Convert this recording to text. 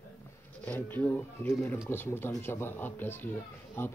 Thank you ji madam Kulsoom Multani साहबा, आप कैसी हैं? आप।